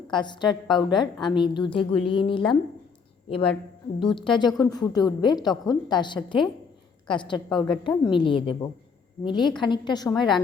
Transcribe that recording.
Custard powder আমি দুধে গুলিয়ে নিলাম। এবার দুধটা যখন ফুটে উঠবে তখন তার সাথে কাস্টার্ড পাউডারটা মিলিয়ে দেব। মিলিয়ে খানিকটা সময় রান্না।